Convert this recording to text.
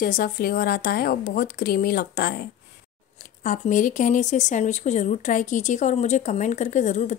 जैसा फ्लेवर आता है और बहुत क्रीमी लगता है। आप मेरे कहने से सैंडविच को ज़रूर ट्राई कीजिएगा और मुझे कमेंट करके ज़रूर।